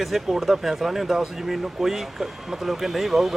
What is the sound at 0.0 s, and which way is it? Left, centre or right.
Speech, centre.